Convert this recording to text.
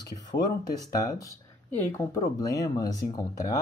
Que foram testados e aí com problemas encontrados.